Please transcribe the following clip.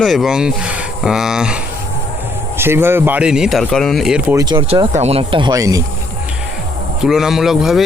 এবং সেইভাবে বাড়েনি, তার কারণ এর পরিচর্যা তেমন একটা হয়নি। তুলনামূলকভাবে।